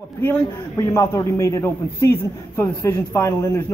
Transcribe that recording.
Appealing, but your mouth already made it open season, so the decision's final and there's no.